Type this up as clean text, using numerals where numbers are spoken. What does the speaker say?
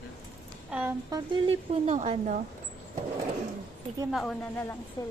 Pabili po ng ano. Sige, mauna na lang sila.